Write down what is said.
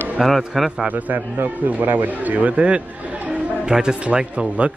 I don't know, it's kind of fabulous. I have no clue what I would do with it, but I just like the look.